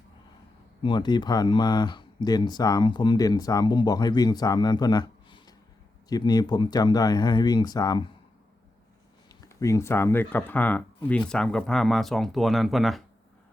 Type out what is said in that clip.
งวดที่ผ่านมาเด่น3ผมเด่น3ผมบอกให้วิ่ง3นั้นเพื่อนนะ คลิปนี้ผมจำได้ให้วิ่ง3วิ่ง3ได้กับ5วิ่ง3กับ5มา2ตัวนั้นเพื่อนนะ